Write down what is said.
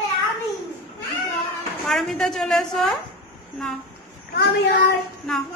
পারমিতা চলে এসো। না না।